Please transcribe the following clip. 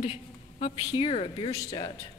Up here at Bierstadt,